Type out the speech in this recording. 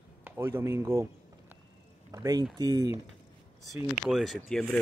Hoy domingo 25 de septiembre.